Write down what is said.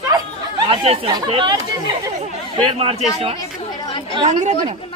మార్చేసినావా? పేరు మార్చేసినావా? గంగిరెద్దున.